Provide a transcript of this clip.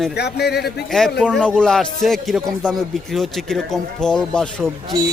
এই পণ্যগুলো আসছে, কীরকম দামে বিক্রি হচ্ছে, কীরকম ফল বা সবজি।